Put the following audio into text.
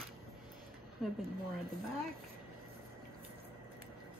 A little bit more at the back.